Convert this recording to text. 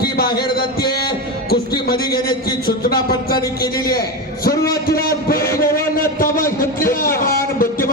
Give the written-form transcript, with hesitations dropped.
बाहेर जाते. कुस्तीमध्ये घेण्याची सूचना पंचांनी केलेली आहे. सुरुवातीला बाबांना ताबा घेतलेला. बुद्धिमान बुद्धिमान.